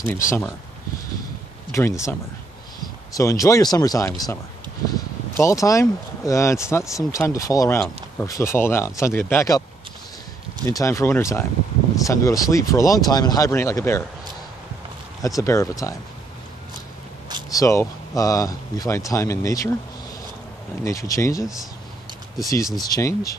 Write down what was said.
Named summer during the summer. So enjoy your summertime with summer. Fall time, it's not some time to fall around or to fall down. It's time to get back up in time for wintertime. It's time to go to sleep for a long time and hibernate like a bear. That's a bear of a time. So we find time in nature. Nature changes. The seasons change.